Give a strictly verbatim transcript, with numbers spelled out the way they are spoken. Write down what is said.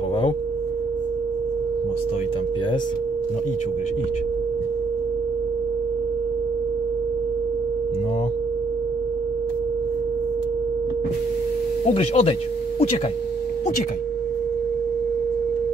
Chował. Bo stoi tam pies. No idź, ugryź, idź. No. Ugryź, odejdź! Uciekaj! Uciekaj!